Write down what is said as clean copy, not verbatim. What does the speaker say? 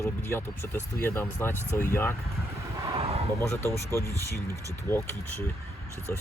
Robili, ja to przetestuję, dam znać co i jak, bo może to uszkodzić silnik, czy tłoki, czy coś.